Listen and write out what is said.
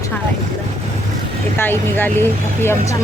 छान आहे इथलं. हे ताई निघाली, ही आमची.